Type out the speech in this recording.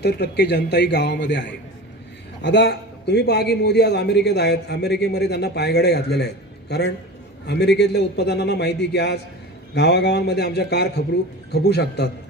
70% जनता ही गावामध्ये आहे. आता तुम्ही पहा की मोदी आज अमेरिकेत आहेत. अमेरिकेमध्ये त्यांना पायघड्या घातलेल्या आहेत, कारण अमेरिकेतल्या उत्पादनांना माहिती की आज गावागावांमध्ये आमच्या कार खपू शकतात.